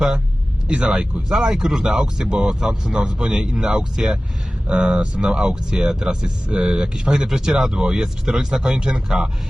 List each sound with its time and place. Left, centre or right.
0.7 s speech: right
1.3 s speech: centre
4.7 s speech: right
5.1 s speech: centre